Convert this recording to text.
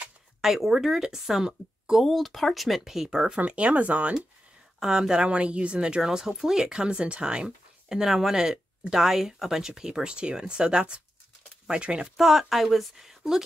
I ordered some gold parchment paper from Amazon that I want to use in the journals. Hopefully it comes in time. And then I want to dye a bunch of papers too. And so that's my train of thought. I was looking.